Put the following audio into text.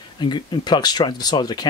and plug straight into the side of the